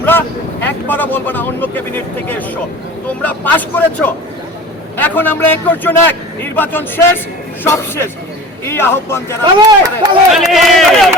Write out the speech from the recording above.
আমরা একবারও বলবো না অন্য ক্যাবিনেট থেকে এসো, তোমরা পাশ করেছো, এখন আমরা 21 জন এক, নির্বাচন শেষ, সব শেষ। এই আহ্বান জানাচ্ছি।